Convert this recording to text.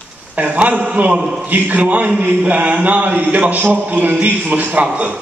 ער ווארט נאר יקראני ואענהו, געב א שאקל און רוף מיך טאטע.